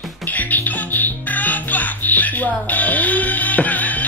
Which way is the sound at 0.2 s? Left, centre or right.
Left.